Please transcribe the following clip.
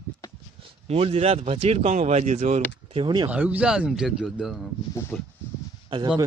मूल जी रात भचीड़ कोंगो बाजियो जोर थे हुणियो? हवाई जहाज में टेक्यो ऊपर। अच्छा, कोई।